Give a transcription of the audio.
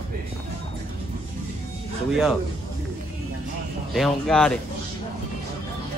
So we out. They don't got it.